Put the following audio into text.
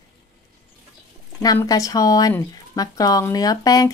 นำกระชอนมากรองเนื้อแป้ง